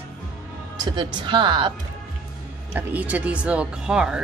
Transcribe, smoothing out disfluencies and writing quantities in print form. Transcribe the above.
To the top of each of these little cards.